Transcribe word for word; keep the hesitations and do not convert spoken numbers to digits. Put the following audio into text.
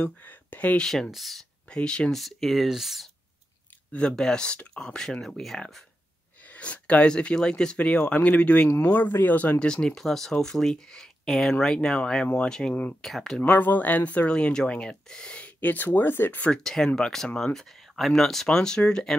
Patience. Patience is the best option that we have. Guys, if you like this video, I'm gonna be doing more videos on Disney Plus, hopefully. And right now I am watching Captain Marvel and thoroughly enjoying it. It's worth it for ten bucks a month. I'm not sponsored, and